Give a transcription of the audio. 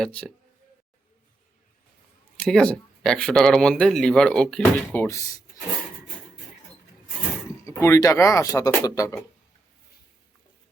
যাচ্ছে, ঠিক আছে? 100 টাকার মধ্যে লিভার ও কৃমির কোর্স, 20 টাকা আর 77 টাকা।